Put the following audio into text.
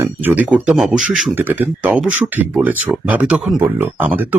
যদি করতাম অবশ্যই শুনতে পেতেন। তা অবশ্য ঠিক বলেছ। ভাবি তখন বলল, আমাদের তো